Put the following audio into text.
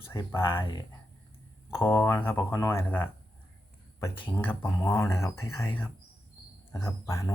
ใส่ปลา คอนะครับปลาคอน้อยแล้วก็ ปลาเข็งครับปลาหมอนะครับไข่ๆครับ นะครับปลาน้อย